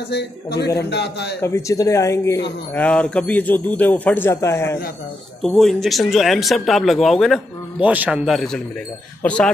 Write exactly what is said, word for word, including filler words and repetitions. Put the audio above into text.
कभी गर्म आता है, कभी चितड़े आएंगे और कभी जो दूध है वो फट जाता है, तो वो इंजेक्शन जो एमसेप्ट आप लगवाओगे ना, बहुत शानदार रिजल्ट मिलेगा। और साथ।